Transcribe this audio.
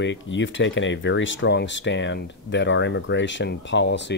You've taken a very strong stand that our immigration policy.